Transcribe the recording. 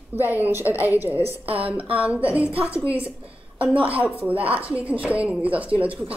Range of ages, and that these categories are not helpful. They're actually constraining these osteological